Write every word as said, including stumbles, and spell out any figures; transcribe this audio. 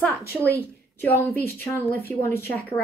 It's actually Jarmvi's channel if you want to check her out.